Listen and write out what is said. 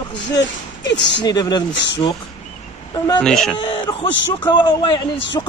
Lxezzan, i tessen ila bnadem d ssuq. Nican. Rexxu ssuq, wa yeɛni ssuq